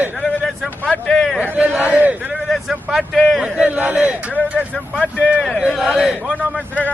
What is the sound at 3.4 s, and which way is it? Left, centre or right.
Speech, centre.